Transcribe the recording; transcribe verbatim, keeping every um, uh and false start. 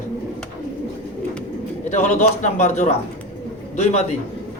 এটা হলো দশ নাম্বার জোড়া, দুই মাদি।